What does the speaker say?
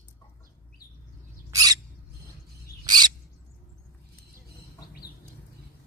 (no speech)